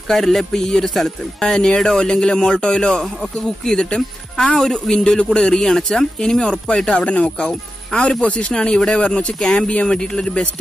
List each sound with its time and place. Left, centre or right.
0.1 s speech: centre